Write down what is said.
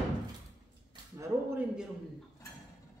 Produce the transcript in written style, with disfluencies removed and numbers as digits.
ضروري نديرو منه.